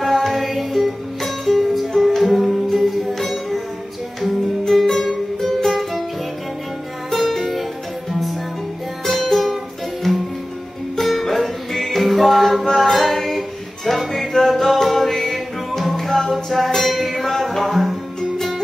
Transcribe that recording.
มันมีความหมายทำให้เธอโตเรียนรู้เข้าใจมากกว่า